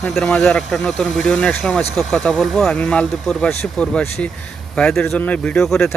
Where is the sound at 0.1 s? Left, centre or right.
Centre.